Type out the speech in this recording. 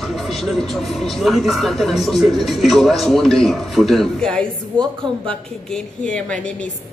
Fish, no dey chop fish. Only this plantain and sausage. It go last one day for them. Guys, welcome back again here. My name is